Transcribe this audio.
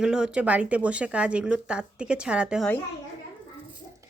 এগুলো হচ্ছে বাড়িতে বসে কাজ, এগুলো তার থেকে ছাড়াতে হয়।